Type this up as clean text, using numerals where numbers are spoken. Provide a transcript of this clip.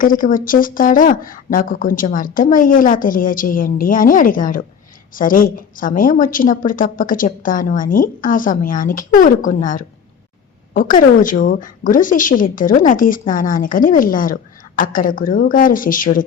దగ్గరికి వచ్చేస్తాడా? నాకు కొంచెం అర్థమయ్యేలా తెలియజేయండి అని అడిగాడు. సరే, సమయం వచ్చినప్పుడు తప్పక చెప్తాను అని ఆ సమయానికి ఊరుకున్నారు. ఒకరోజు గురు శిష్యులిద్దరూ నదీ స్నానానికని వెళ్ళారు. అక్కడ గురువుగారు శిష్యుడి.